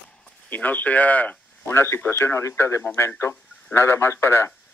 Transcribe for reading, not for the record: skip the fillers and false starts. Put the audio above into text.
Y no sea una situación ahorita de momento, nada más para